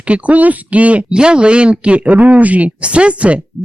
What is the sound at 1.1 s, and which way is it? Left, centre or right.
Speech, right.